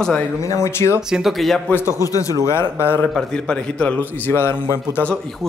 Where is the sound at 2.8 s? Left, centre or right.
Left.